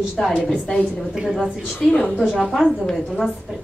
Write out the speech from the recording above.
Ждали представителя ВТБ-24, он тоже опаздывает. У нас